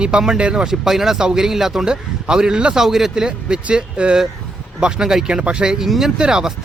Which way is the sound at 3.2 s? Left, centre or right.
Right.